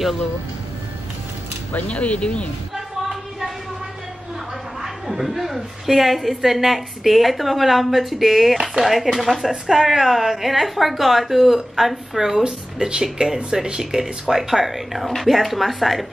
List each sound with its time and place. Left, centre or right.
1.9 s speech: left
2.7 s a sound: centre
4.8 s a woman's voice: centre
12.4 s a woman's voice: right; by 16.1 s centre